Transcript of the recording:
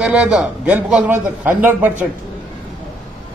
లేదా గెలుపు కోసం అయితే 100%.